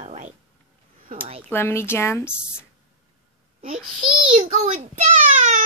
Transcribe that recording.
Right. Like Lemony Gems. She's going down.